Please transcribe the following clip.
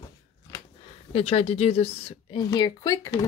I tried to do this in here quick because